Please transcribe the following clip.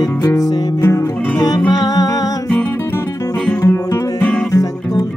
Dulce mi amor, jamás como yo volverás a encontrar.